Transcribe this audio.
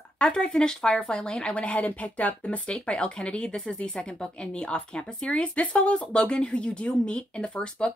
After I finished Firefly Lane, I went ahead and picked up The Mistake by Elle Kennedy. This is the second book in the Off-Campus series. This follows Logan, who you do meet in the first book.